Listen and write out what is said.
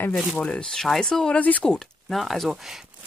Entweder die Wolle ist scheiße oder sie ist gut. Ne? Also.